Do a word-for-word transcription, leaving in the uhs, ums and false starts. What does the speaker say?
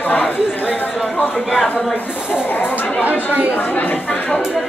Hold the gap. I'm like, just pull all of the.